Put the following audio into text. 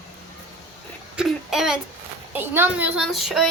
Evet. İnanmıyorsanız şöyle.